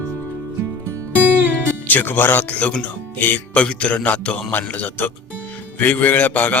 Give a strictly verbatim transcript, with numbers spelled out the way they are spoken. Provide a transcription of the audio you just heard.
जगभरात लग्न हे एक पवित्र नातं मानलं जातं. वेगवेगळ्या भागात.